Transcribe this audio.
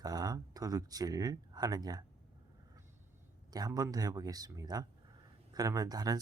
도둑질 하느냐. 한 번 더 해보겠습니다. 그러면 다른